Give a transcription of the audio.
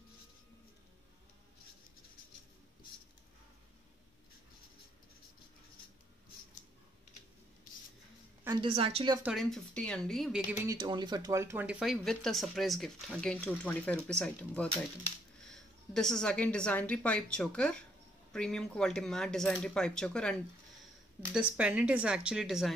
And this is actually of 1350 and we are giving it only for 1225 with a surprise gift. Again 225 rupees item, worth item. This is again designery pipe choker, premium quality matte designery pipe choker, and this pendant is actually designer.